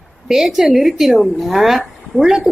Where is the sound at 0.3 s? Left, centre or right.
Centre.